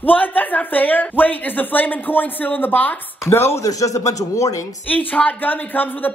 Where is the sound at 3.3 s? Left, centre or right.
Left.